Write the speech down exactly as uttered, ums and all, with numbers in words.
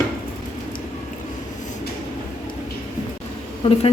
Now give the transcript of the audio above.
ನೋಡಿ ಫ್ರೆಂಡ್ಸ್.